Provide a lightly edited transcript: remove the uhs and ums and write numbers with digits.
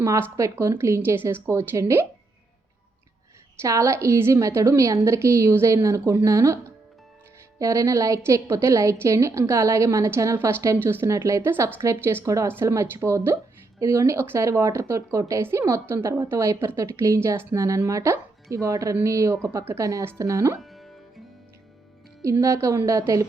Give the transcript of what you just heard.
Mask పెట్టుకొని clean చేసేసుకోవచ్చండి. చాలా easy method, మీ అందరికీ యూజ్ అయింది అనుకుంటున్నాను. ఎవరైనా లైక్ చేయకపోతే లైక్ చేయండి. ఇంకా అలాగే మన channel first time చూస్తున్నట్లయితే సబ్స్క్రైబ్ చేసుకోవడం అస్సలు మర్చిపోవద్దు. ఇదిగోండి, ఒకసారి వాటర్ తోటి కొట్టేసి మొత్తం తర్వాత వైపర్ తోటి క్లీన్ చేస్తున్నాను అనమాట. ఈ వాటర్ అన్నీ ఒక పక్కకనే వేస్తున్నాను. ఇందాక ఉండ తెలుపు.